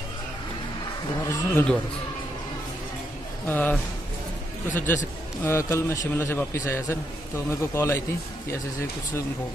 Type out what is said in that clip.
दोबारा। तो सर जैसे कल मैं शिमला से वापस आया सर, तो मेरे को कॉल आई थी कि ऐसे ऐसे कुछ हो।